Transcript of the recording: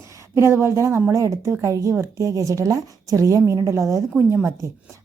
പിന്നെ അതുപോലെ തന്നെ നമ്മൾ എടുത്ത് കഴുകി വൃത്തിയാക്കി വെച്ചിട്ടുള്ള ചെറിയ മീനുണ്ടല്ലോ, അതായത് കുഞ്ഞൻ മത്തി.